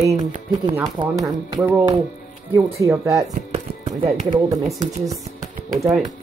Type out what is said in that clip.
Been picking up on, and we're all guilty of that. We don't get all the messages or don't.